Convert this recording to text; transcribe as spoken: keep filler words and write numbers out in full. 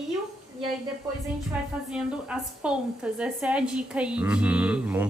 E aí depois a gente vai fazendo as pontas. Essa é a dica aí de Uhum,